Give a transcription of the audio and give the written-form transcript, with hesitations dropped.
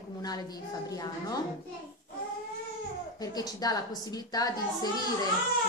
Comunale di Fabriano, perché ci dà la possibilità di inserire